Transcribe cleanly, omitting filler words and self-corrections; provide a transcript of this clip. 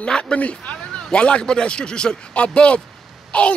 Not beneath. What I like about that scripture, he said, above only.